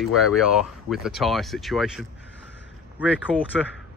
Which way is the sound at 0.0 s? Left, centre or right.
Centre.